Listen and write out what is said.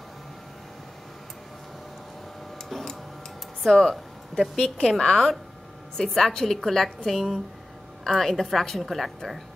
So the peak came out, so it's actually collecting in the fraction collector.